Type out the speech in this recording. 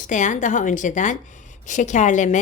İsteyen daha önceden şekerleme.